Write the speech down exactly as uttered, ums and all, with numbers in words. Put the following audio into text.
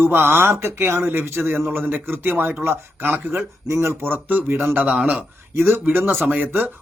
രൂപ ആർക്കൊക്കെയാണ് ലഭിച്ചത് എന്നുള്ളതിന്റെ കൃത്യമായിട്ടുള്ള കണക്കുകൾ നിങ്ങൾ പുറത്ത് വിടേണ്ടതാണ്. ഇത് വിടുന്ന സമയത്ത്.